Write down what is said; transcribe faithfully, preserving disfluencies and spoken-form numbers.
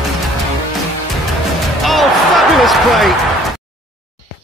Oh, fabulous play!